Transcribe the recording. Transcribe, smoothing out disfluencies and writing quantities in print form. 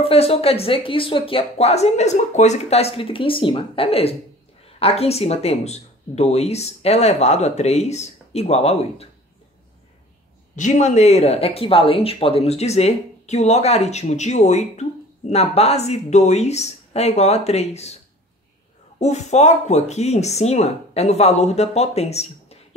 Professor, quer dizer que isso aqui é quase a mesma coisa que está escrito aqui em cima. É mesmo. Aqui em cima temos 2 elevado a 3 igual a 8. De maneira equivalente, podemos dizer que o logaritmo de 8 na base 2 é igual a 3. O foco aqui em cima é no valor da potência.